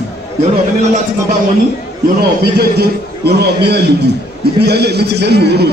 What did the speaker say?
Ìran mi nílá tí mo bá wọn ní, ìran mi jẹ́jẹ́, ìran mi ẹ̀lùdù, ìbí ẹlẹ́mi ti lé lùúrù.